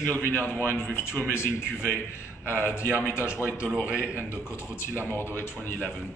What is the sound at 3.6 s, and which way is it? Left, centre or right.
Speech, right.